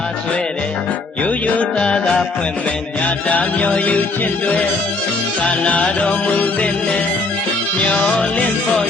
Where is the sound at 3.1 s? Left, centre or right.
Left.